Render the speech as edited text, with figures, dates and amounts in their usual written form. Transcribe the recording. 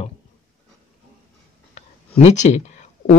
নিচে।